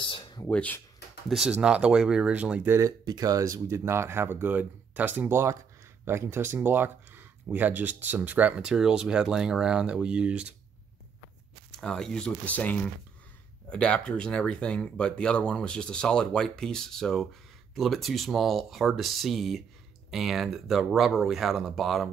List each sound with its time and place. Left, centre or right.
0.0 s a sound: left
0.5 s speech: centre
1.5 s speech: centre
3.1 s speech: right
5.3 s speech: right; by 10.5 s centre
11.7 s speech: centre